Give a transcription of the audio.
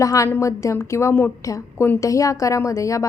लहान, मध्यम किंवा मोठ्या कोणत्याही आकारामध्ये या.